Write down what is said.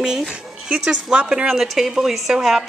Me. He's just flopping around the table. He's so happy.